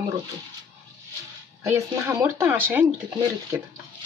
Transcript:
امرطه. هي اسمها مرطة عشان بتتمرط كده.